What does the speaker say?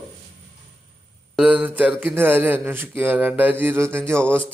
അതുപോലെ തിരക്കിന്റെ കാര്യം അന്വേഷിക്കുക. 2025 ഓഗസ്റ്റ്.